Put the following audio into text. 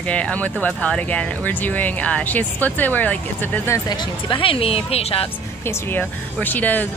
Okay, I'm with the Wet Palette again. We're doing, she splits it where like it's a business, actually you can see behind me, paint shops, paint studio, where she does